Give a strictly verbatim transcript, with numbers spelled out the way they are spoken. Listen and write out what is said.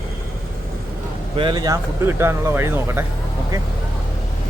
അപ്പോൾ ഏതായാലും ഞാൻ ഫുഡ് കിട്ടാനുള്ള വഴി നോക്കട്ടെ. ഓക്കെ.